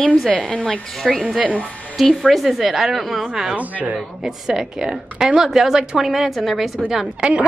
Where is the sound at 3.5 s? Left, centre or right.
Right.